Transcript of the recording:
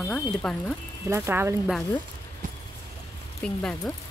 இது பாருங்கள், இதெல்லாம் travelling bag, pink bag.